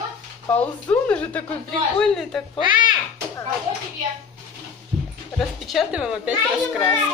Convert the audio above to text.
Ползун уже такой прикольный, так Распечатываем опять раскраски.